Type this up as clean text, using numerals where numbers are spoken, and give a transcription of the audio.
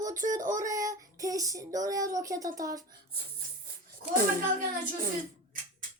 Robotun oraya, tesisin oraya roket atar. Koruma kalkan açıyorsun.